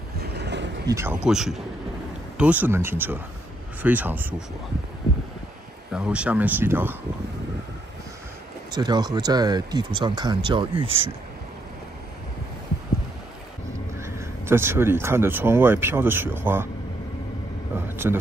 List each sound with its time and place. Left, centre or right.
0.2 s a sound: right
0.8 s speech: centre
5.9 s speech: centre
8.7 s speech: centre
13.9 s speech: centre
17.7 s vehicle: centre